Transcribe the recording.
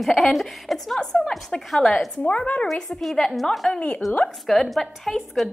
And it's not so much the color, it's more about a recipe that not only looks good, but tastes good.